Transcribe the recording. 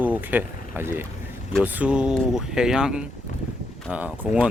아니 여수해양 공원.